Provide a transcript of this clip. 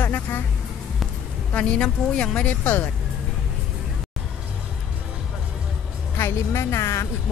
นะคะ ตอนนี้น้ำพุยังไม่ได้เปิด ถ่ายริมแม่น้ำอีก